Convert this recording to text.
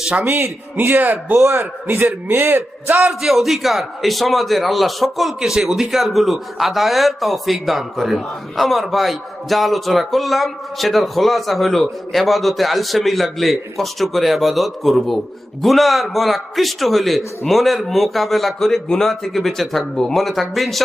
স্বামীর, নিজের বউয়ের, নিজের মেয়ের, যার যে অধিকার এই সমাজের, আল্লাহ সকলকে সেই অধিকারগুলো আদায়ের তৌফিক দান করেন। আমার ভাই, যা আলোচনা করলাম সেটার খোলাসা হলো, এবাদতে আলসেমি লাগলে কষ্ট করে এবাদত করব, গুনার মন আকৃষ্ট হইলে মনের মোকাবেলা করে গুনাহ থেকে বেঁচে থাকবো। মনে থাকবে ইনশাআল্লাহ।